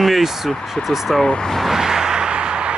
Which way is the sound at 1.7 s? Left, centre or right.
Centre.